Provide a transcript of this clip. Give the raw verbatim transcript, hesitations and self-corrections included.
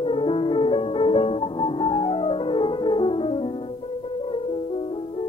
(no speech)